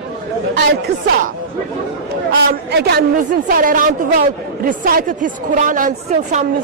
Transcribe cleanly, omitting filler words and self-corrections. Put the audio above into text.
Al-Qissa. Again, Muslims are around the world recited his Quran, and still some